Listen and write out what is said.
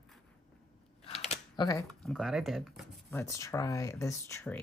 Okay, I'm glad I did. Let's try this tree.